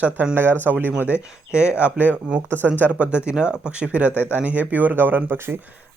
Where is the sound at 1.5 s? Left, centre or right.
Centre.